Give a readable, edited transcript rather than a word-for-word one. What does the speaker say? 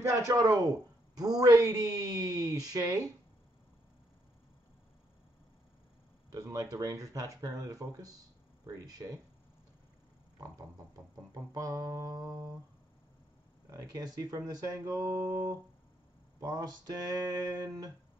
Patch auto, Brady Skjei. Doesn't like the Rangers patch apparently to focus. Brady Skjei. Bum, bum, bum, bum, bum, bum, bum. I can't see from this angle. Boston.